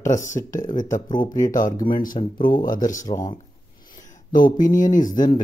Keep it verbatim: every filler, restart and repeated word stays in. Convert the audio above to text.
Buttress it with appropriate arguments and prove others wrong. The opinion is then.